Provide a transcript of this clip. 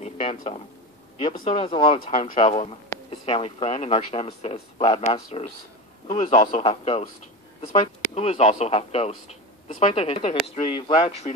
Phantom. The episode has a lot of time travel. His family friend and archnemesis, Vlad Masters, who is also half ghost. Despite their history, Vlad treated